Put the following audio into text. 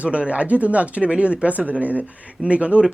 சொல்கிறாரு. அஜித் வந்து ஆக்சுவலி வெளியே வந்து பேசுறது கிடையாது. இன்றைக்கி வந்து ஒரு